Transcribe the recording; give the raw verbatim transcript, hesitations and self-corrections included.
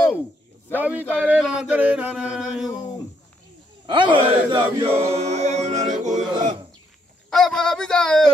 Zawi kare la tere na na yo. Awe zabio na le koza. Aba.